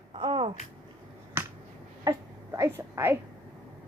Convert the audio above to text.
Oh. I.